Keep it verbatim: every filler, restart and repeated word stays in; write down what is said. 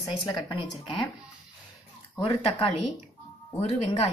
சைஸில் கட் பண்ணி வச்சுருக்கேன். ஒரு தக்காளி, ஒரு வெங்காயம்.